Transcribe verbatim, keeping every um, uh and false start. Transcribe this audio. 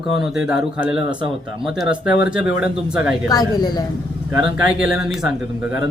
खाऊन होते, दारू खालेला असा होता, मग त्या रस्त्यावरच्या बेवड्यान तुमचा काय केलं? काय केलेलं आहे? कारण काय केलं ना मी सांगते तुमका, कारण.